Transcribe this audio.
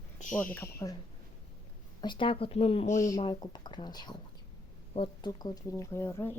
О, Віка покажу. Ось так от ми мою майку покрасили. От тут от видні кольори.